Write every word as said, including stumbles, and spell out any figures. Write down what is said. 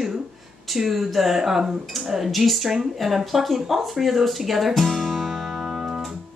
To the um, uh, G string, and I'm plucking all three of those together.